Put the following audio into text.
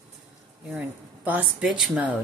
You're in boss bitch mode.